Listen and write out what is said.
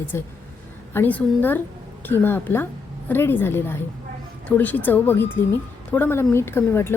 आहे आणि सुंदर खिमा आपला रेडी झालेला आहे. थोडीशी चव बघितली मी, थोडं मला मीठ कमी वाटलं.